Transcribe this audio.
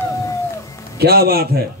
क्या बात है।